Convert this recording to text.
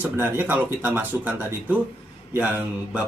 Sebenarnya kalau kita masukkan tadi itu yang bab